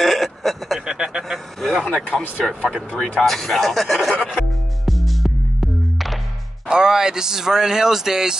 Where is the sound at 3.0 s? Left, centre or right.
Centre.